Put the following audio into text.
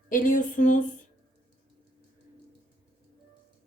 Eliyorsunuz.